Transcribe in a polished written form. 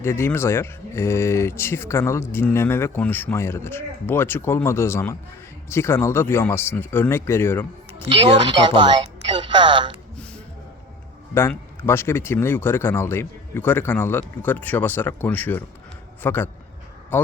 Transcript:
Dediğimiz ayar çift kanalı dinleme ve konuşma ayarıdır. Bu açık olmadığı zaman iki kanalda duyamazsınız. Örnek veriyorum. Dual TDR'ım kapalı. Standby. Confirm. Ben başka bir timle yukarı kanaldayım. Yukarı kanalda yukarı tuşa basarak konuşuyorum. Fakat alt